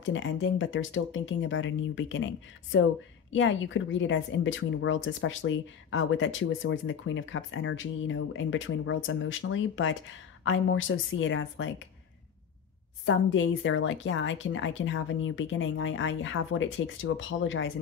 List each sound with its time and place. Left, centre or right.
0.0 s speech: left
13.0 s speech: left